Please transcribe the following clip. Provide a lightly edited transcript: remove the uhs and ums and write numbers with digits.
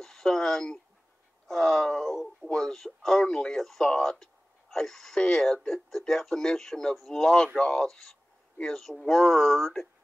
Son was only a thought. I said the definition of logos is word.